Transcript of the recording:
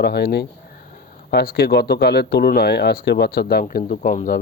হয়নি। আজকে গতকালের তুলনায় আজকে বাচ্চার দাম কিন্তু কম যাবে।